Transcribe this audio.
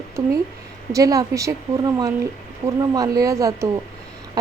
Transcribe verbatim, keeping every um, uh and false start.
तुम्ही जल अभिषेक पूर्ण मान पूर्ण मानलेला जातो.